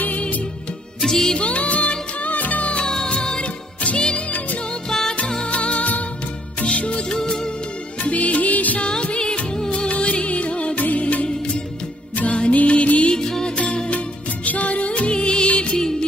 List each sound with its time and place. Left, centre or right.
1.0 s music: centre
1.3 s music: left
2.8 s music: centre
4.8 s music: centre
5.5 s music: left
8.0 s music: left
8.8 s music: left
13.1 s music: centre
13.8 s music: left